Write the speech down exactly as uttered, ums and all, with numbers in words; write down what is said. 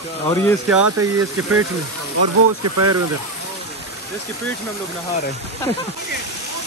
और ये इसके हाथ है, ये इसके पेट में और वो उसके पैर में। इधर इसके पेट में हम लोग नहा रहे हैं।